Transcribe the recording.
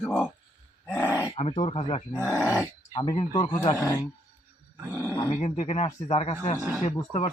আমি তোর খোঁজে আসিনি, আমি কিন্তু তোর খোঁজে আসিনি। আমি কিন্তু এখানে আসছি, যার কাছে আসছি সে বুঝতে পারছে।